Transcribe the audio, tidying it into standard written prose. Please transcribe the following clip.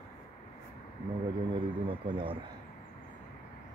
Meg a gyönyörű Dunakanyar.